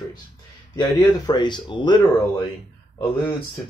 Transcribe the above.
The idea of the phrase literally alludes to